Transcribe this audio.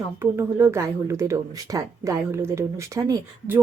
সম্পূর্ণ হলো গায়ে হলুদের অনুষ্ঠান। গায়ে হলুদের অনুষ্ঠানে।